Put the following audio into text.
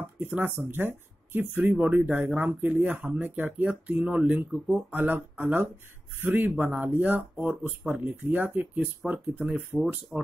आप इतना समझें कि free body diagram के लिए हमने क्या किया, तीनों लिंक को अलग अलग फ्री बना लिया और उस पर लिख लिया कि किस पर कितने फोर्स और।